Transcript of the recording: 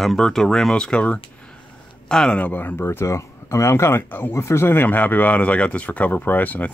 Humberto Ramos cover. I don't know about Humberto. I mean, I'm kind of, if there's anything I'm happy about is I got this for cover price, and I